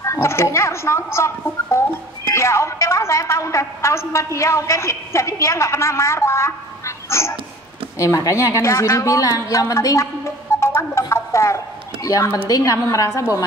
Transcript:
Kerjanya harus nonstop gitu. Ya oke lah, saya tahu, udah tahu sifat dia, oke, jadi dia nggak pernah marah. Makanya kan Miss Yuni bilang yang penting Orang ya wajar. Yang penting kamu merasa bahwa.